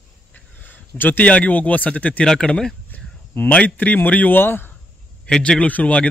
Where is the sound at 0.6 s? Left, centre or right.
Left.